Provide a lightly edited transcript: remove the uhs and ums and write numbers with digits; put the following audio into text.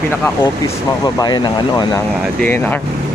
Pinaka-office, mga kababayan, ng DENR.